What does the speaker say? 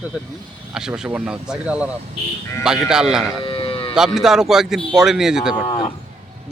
আর কি। আশেপাশে বন্যা হচ্ছে, বাকিটা আল্লাহর হাত। বাকিটা আল্লাহর হাত। তো আপনি তো আরো কয়েকদিন পরে নিয়ে যেতে পারতেন।